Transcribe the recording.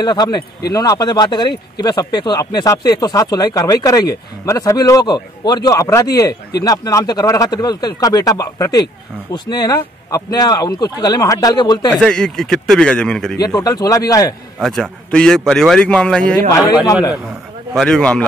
साहब ने, इन्होंने आपस में बातें करी कि भाई सब पे अपने हिसाब से 107 16 की कार्रवाई करेंगे, मतलब सभी लोगों को। और जो अपराधी है जिसने अपने नाम से करवा रखा था, उसका बेटा प्रतीक, उसने है ना अपने उनको उसके गले में हाथ डाल के बोलते हैं। अच्छा, ये कितने बीघा जमीन करीब? ये टोटल 16 बीघा है। अच्छा, तो ये पारिवारिक मामला ही है? पारिवारिक मामला है। पारिवारिक मामला।